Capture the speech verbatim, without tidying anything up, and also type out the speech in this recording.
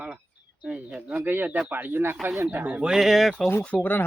હેડવાન કહીએ અત્યારે પાડીઓ નાખવા છે ને તારે. ડોહોએ કહું છોકરાને.